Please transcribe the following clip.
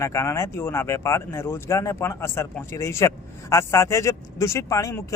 કારણે તેઓના વેપાર અને રોજગારને પણ અસર પહોંચી રહી છે. આ સાથે જ દૂષિત પાણી મુખ્ય